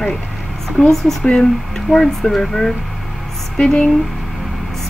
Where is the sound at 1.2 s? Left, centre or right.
Centre.